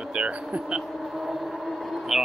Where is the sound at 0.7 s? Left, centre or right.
Centre.